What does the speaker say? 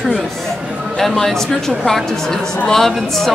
Truth. And my spiritual practice is love and self.